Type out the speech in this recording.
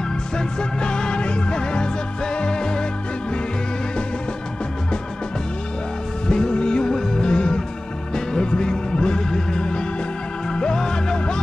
Cincinnati has affected me. I feel you with me everywhere. Lord, no.